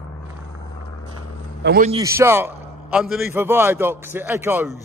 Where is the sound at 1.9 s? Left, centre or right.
Centre.